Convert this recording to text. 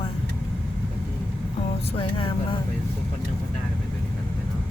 อ๋อ สวยงามมาก ไปพวกคนนั่งคนหน้ากันไปด้วยกันไปเนาะ